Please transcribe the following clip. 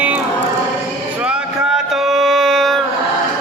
स्वाखातो.